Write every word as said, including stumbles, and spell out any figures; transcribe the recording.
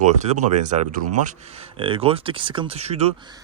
Golf'te de buna benzer bir durum var. E, Golf'teki sıkıntı şuydu.